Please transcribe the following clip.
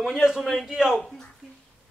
Mwenyewe umeingia huko.